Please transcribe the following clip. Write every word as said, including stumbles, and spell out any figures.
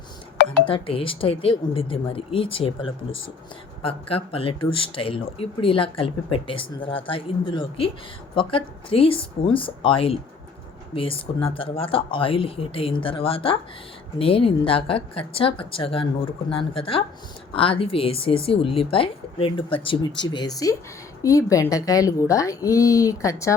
అంత టేస్ట్ అయితే ఉండిద్ది మరి ఈ చేపల పులుసు పక్కా పల్లెటూరు స్టైల్లో. ఇప్పుడు ఇలా కలిపి పెట్టేసిన తర్వాత ఇందులోకి ఒక three spoons oil వేసుకున్న తర్వాత, ఆయిల్ హీట్ అయిన తర్వాత నేను ఇందాక కచ్చా పచ్చగా నూరుకున్నాను కదా, అది వేసేసి ఉల్లిపాయ రెండు పచ్చిమిర్చి వేసి ఈ బెండకాయలు కూడా ఈ కచ్చా.